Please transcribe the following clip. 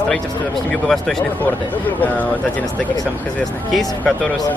Строительство, допустим, Юго-Восточной Хорды. Вот один из таких самых известных кейсов, который